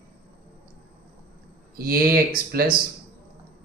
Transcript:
AX plus.